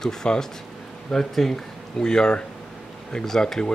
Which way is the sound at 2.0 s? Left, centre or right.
Centre.